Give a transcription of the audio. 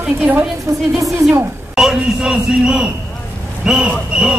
Et qu'il revienne sur ses décisions. Au licenciement. Non, non.